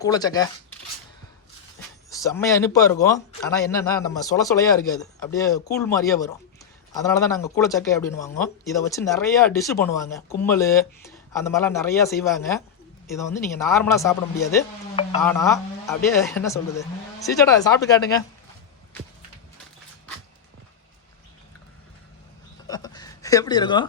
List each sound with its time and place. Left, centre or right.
0.0 s speech: centre
2.0 s speech: centre
22.6 s a sound: centre